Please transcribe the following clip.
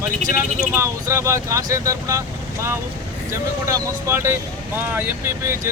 మరి ఇచ్చినందుకు మా హుజురాబాద్ కాన్స్టిట్యూన్సీ తరఫున, మా జమ్మికుంట మున్సిపాలిటీ, మా ఎంపీపీ.